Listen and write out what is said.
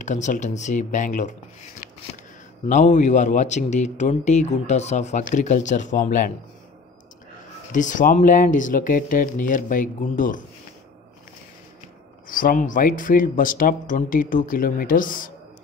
Consultancy, Bangalore. Now you are watching the 20 guntas of agriculture farmland. This farmland is located nearby Gundur. From Whitefield bus stop 22 kilometers.